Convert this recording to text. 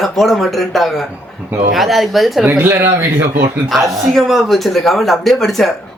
போட மாட்டேன்ட்டாங்க. அது அதுக்கு பதில் சொல்ல. ரெகுலரா வீடியோ போடுறதா? அசிங்கமா போச்சு அந்த கமெண்ட். அப்படியே படிச்சேன்.